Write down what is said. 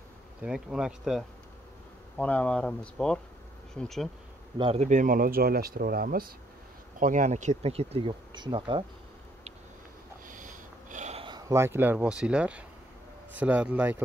Demak, 12 ta ona arimiz bor. Shuning uchun ularni bemalol joylashtiraveramiz. Qolgani ketma-ketligi xuddi shunaqa. Layklar bosinglar. Sizlar layk.